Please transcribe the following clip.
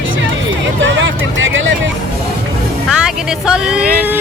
ಹಾಗೆಯೇ ಸ್ವಲ್ಪ.